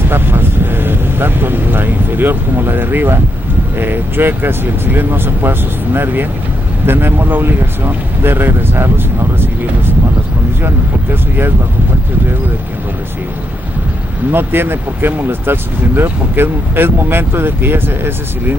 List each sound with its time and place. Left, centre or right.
0.1 s speech: right
14.3 s speech: right